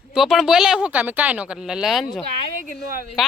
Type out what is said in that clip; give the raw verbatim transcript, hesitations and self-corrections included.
તો પણ બોલે હું કામે કાંઈ ન કરે લલન જો. આવે કે ન આવે?